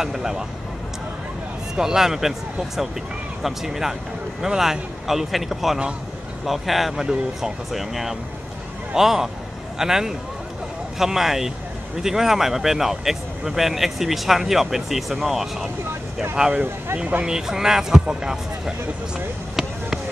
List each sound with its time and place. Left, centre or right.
0.0 s speech: centre
1.8 s speech: centre
16.4 s speech: centre